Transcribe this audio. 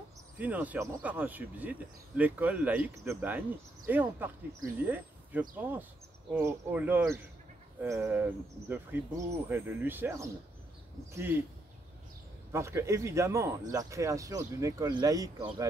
financièrement par un subside l'école laïque de Bagnes, et en particulier, je pense aux loges de Fribourg et de Lucerne, qui, parce que évidemment, la création d'une école laïque en